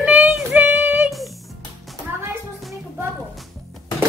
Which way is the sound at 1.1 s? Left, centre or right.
Centre.